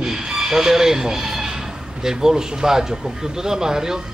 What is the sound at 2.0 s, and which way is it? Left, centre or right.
A man's voice, centre.